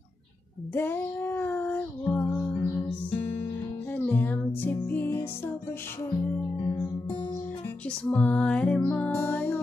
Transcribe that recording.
There I was, an empty piece of a shell, just minding my